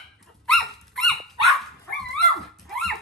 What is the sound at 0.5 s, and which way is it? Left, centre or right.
Dog, centre.